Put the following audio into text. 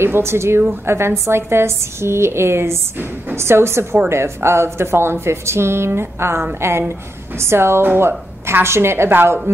Able to do events like this. He is so supportive of the Fallen 15 and so passionate about